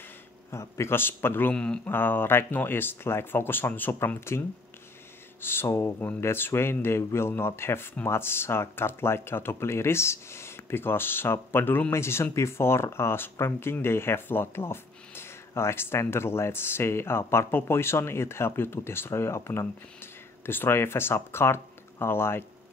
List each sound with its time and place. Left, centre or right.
0.5 s speech: left
1.5 s speech: centre
1.9 s speech: left
5.4 s speech: left